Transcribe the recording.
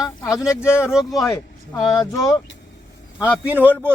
अजून एक जे रोग जो आहे, जो pin hole bore.